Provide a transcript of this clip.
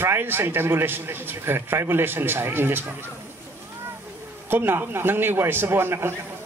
Trials and tribulation sa English khou. Kumna nangniw guay chabuan